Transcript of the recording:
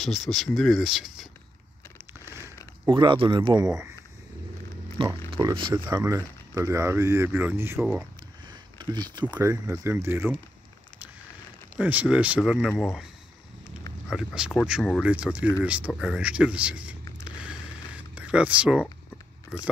897. Ogrado ne bomo, no, tole vse tamle v daljavi je bilo njihovo, tudi tukaj na tem delu. No in sedaj se vrnemo ali pa skočimo v leto 1941. Takrat so v